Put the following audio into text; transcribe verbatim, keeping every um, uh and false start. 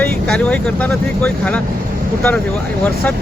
કાર્યવાહી કરતા નથી, કોઈ ખાડા પૂરતા નથી. વરસાદ.